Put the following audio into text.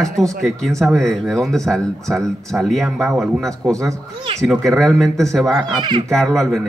Gastos que quién sabe de dónde salían, va, o algunas cosas, sino que realmente se va a aplicarlo al beneficio.